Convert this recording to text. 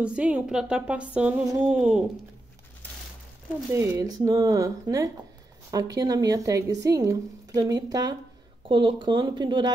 Fiozinho pra tá passando no... Cadê eles? Na, né? Aqui na minha tagzinha, pra mim tá colocando, pendurar.